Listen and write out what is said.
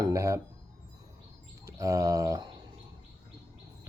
นะครับ